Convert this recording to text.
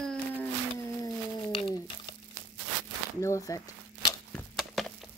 No effect.